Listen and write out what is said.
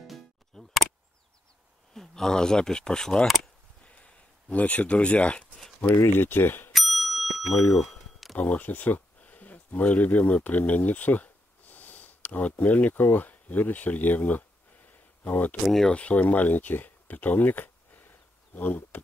Ага, запись пошла. Значит, друзья, вы видите мою помощницу, мою любимую племянницу, вот Мельникову Юлию Сергеевну. Вот, у нее свой маленький питомник. Он